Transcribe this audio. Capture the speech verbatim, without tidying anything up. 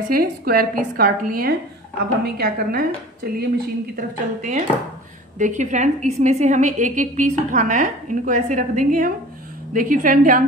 ऐसे square piece काट लिए हैं। अब हमें क्या करना है, चलिए मशीन की तरफ चलते हैं। देखिए फ्रेंड्स, इसमें से हमें एक एक पीस उठाना है, इनको ऐसे रख देंगे हम। देखिए फ्रेंड, ध्यान।